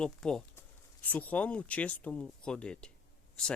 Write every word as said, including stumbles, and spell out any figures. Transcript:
По сухому, чистому ходити. Все.